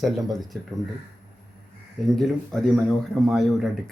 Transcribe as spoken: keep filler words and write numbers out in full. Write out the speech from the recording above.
എല്ലാം പതിച്ചിട്ടുണ്ട്. എങ്കിലും അതിമനോഹരമായ ഒരു അടുക്കള.